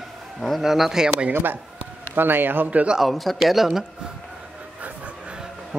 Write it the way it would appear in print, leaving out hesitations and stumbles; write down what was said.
Đó, nó theo mình các bạn. Con này hôm trước có ổn sắp chết luôn đó.